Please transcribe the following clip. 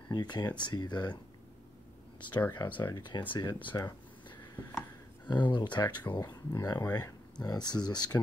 You can't see the, it's dark outside, you can't see it, so a little tactical in that way. This is a